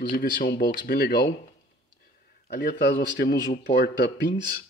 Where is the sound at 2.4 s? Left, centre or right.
Left.